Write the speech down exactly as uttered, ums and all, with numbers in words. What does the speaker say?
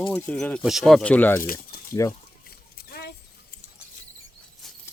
ও সব চলে আসবে, যাও।